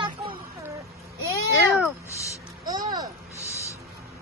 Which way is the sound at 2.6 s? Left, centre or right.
Centre.